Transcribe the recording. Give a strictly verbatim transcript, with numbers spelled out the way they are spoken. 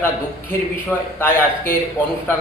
একটা দুঃখের বিষয়। তাই আজকের অনুষ্ঠান।